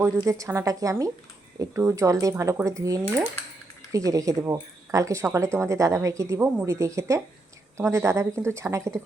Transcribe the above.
ওই দুধের ছানাটাকে আমি একটু জল দিয়ে ভালো করে ধুয়ে নিয়ে ফ্রিজে রেখে দেবো। কালকে সকালে তোমাদের দাদাভাইকে দিব মুড়ি দিয়ে খেতে। তোমাদের দাদাভাই কিন্তু ছানা খেতে।